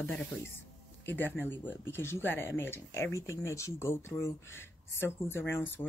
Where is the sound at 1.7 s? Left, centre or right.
Left.